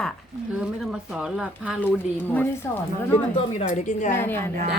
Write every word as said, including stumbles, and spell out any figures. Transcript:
เธอไม่ต้องมาสอนหรอกพารู้ดีหมด ไม่ได้สอน กินน้ำต้มอีกหน่อยเดี๋ยวกินยา แม่เนี่ย